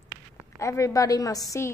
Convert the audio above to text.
Everybody must see.